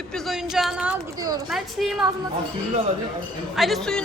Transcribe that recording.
Sürpriz oyuncağını al, gidiyoruz. Ben çileğimi ağzıma Ali suyunu.